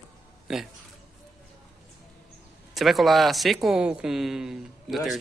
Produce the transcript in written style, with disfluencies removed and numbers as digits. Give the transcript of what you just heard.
É. Você vai colar seco ou com detergente?